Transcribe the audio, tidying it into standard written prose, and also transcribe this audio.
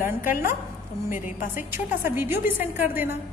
Learn करना, तो मेरे पास एक छोटा सा वीडियो भी सेंड कर देना।